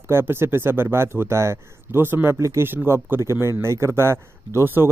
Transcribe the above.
आपका यहाँ पर से पैसा बर्बाद होता है। दोस्तों मैं एप्लीकेशन को आपको रिकमेंड नहीं करता। दोस्तों।